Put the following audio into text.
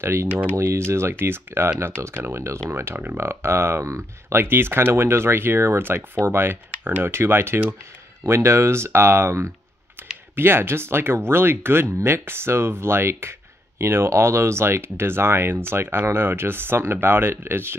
that he normally uses, like these, not those kind of windows, what am I talking about? Like these kind of windows right here where it's like 4 by, or no, 2 by 2 windows. But yeah, just like a really good mix of like, you know, all those like designs. Like, I don't know, just something about it.